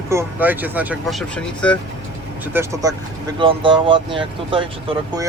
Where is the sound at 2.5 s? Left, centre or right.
Centre.